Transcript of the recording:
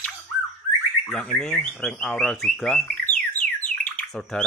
Yang ini ring aural juga, saudara.